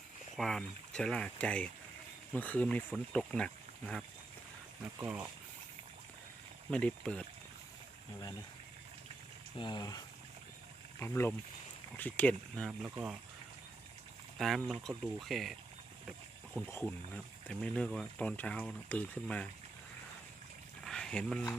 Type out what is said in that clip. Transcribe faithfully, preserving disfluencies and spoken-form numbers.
ความชะล่าใจ เมื่อคืนมีฝนตกหนักนะครับ แล้วก็ ไม่ได้เปิด อะไรนะ เอ่อ ปั๊มลมออกซิเจนนะครับ แล้วก็ น้ำมันก็ดูแค่แบบขุ่นๆนะครับ แต่ไม่นึกว่าตอนเช้านะตื่นขึ้นมา เห็นมัน